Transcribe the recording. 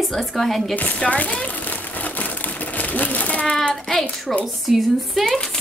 So let's go ahead and get started. We have a Trolls Season 6.